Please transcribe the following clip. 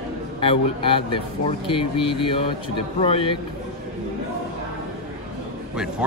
I will add the 4K video to the project. Wait,